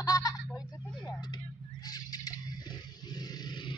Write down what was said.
Boyu kötü ya.